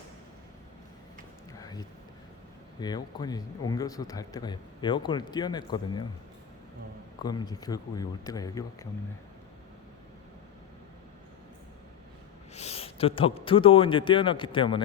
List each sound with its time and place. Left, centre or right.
1.5 s a sound: centre
2.8 s speech: centre
7.2 s speech: centre
12.5 s a man's voice: left